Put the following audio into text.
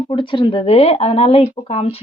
பிடிச்சிருந்தது, அதனால் இப்போ காமிச்சு.